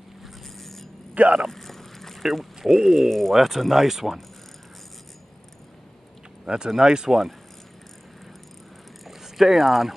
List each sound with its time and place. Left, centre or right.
0.6 s a sound: centre
1.2 s speech: right
1.5 s vehicle: centre
2.2 s speech: centre
6.4 s speech: centre
9.0 s a sound: centre